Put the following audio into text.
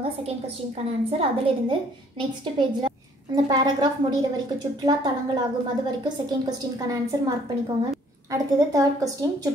Second கொஸ்டினுக்கான answer. அதிலிருந்து next பேஜில் அந்த பேராகிராஃப் முடிகிற வரைக்கும் சுற்றுலா தலங்கள் ஆகும், அது வரைக்கும் செகண்ட் கொஸ்டினுக்கான ஆன்சர் மார்க் பண்ணிக்கோங்க. அடுத்தது தேர்ட் கொஸ்டின்.